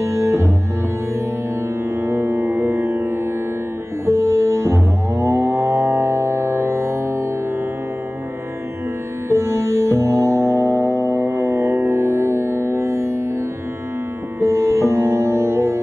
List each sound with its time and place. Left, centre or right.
0.0 s music: right
2.0 s music: right
9.3 s music: right
14.4 s music: right